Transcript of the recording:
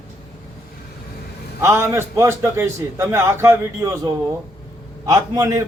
આ અમે સ્પષ્ટ કહીશી, તમે આખા વિડીયો જોવો. આત્મનિર્ભર.